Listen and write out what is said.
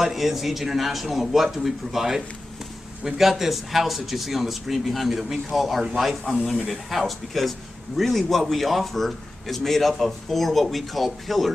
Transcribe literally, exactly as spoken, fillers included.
What is Zija International and what do we provide? We've got this house that you see on the screen behind me that we call our Life Unlimited house, because really what we offer is made up of four what we call pillars.